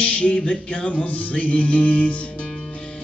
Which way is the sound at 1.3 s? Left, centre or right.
Left.